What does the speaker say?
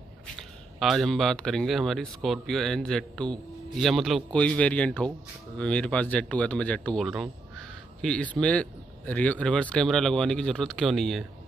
आज हम बात करेंगे हमारी स्कॉर्पियो N Z2 या मतलब कोई भी वेरिएंट हो, मेरे पास Z2 है तो मैं Z2 बोल रहा हूँ, कि इसमें रिवर्स कैमरा लगवाने की ज़रूरत क्यों नहीं है।